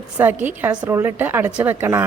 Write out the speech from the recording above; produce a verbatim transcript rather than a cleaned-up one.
മിക്സാക്കി കാസറോളിലിട്ട് അടച്ച് വെക്കണം.